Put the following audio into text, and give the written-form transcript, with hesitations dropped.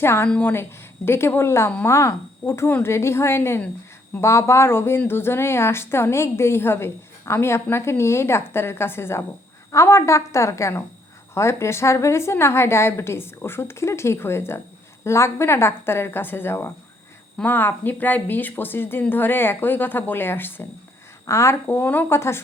আনমনে ডেকে বললাম, মা উঠুন, রেডি হয়ে নেন, বাবা রবিন দুজনেই আসতে অনেক দেরি হবে, আমি আপনাকে নিয়েই ডাক্তারের কাছে যাব। আবার ডাক্তার কেন? হয় প্রেশার বেড়েছে, না হয় ডায়াবেটিস, ওষুধ খেলে ঠিক হয়ে যাবে, লাগবে না ডাক্তারের কাছে যাওয়া। মা, আপনি প্রায় 20-25 দিন ধরে একই কথা বলে আসছেন, আর কোনো কথা।